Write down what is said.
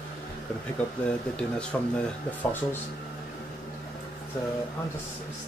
Going to pick up the dinners from the fossils. So I'm just